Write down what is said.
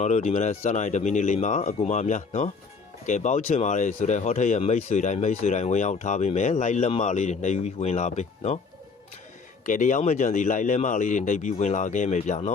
တော်တို့ဒီမနေ့7နိုင်1မိနစ်လေးမှာအကူမများနော်ကဲပေါက်ချင်ပါတယ်ဆိုတဲ့ဟော့ထက်ရဲ့မိတ်ဆွေတိုင်းမိတ်ဆွေတိုင်းဝင်ရောက်ထားပေးမယ်။ Like လက်မလေးတွေနှိပ်ပြီးဝင်လာပေးနော်ကဲတယောက်မကြံစီ like လက်မလေးတွေနှိပ်ပြီးဝင်လာခဲ့မယ်ဗျနော်။